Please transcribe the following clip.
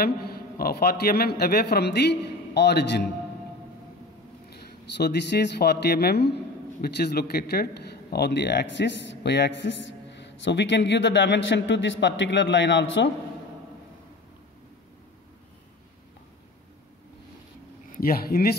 mm, 40 mm away from the origin. So this is 40 mm which is located on the axis, y-axis. So we can give the dimension to this particular line also. Yeah, in this